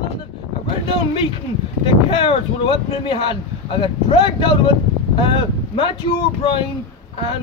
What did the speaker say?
I ran down meeting the cars with a weapon in my hand. I got dragged out of it. Matthew O'Brien and